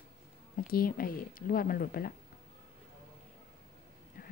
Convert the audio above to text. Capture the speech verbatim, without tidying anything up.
เมื่อกี้ไอ้ลวดมันหลุดไปแล้ว